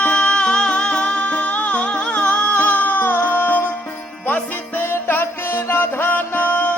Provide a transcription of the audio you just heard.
বাঁশিতে ডাকে রাধা নাম।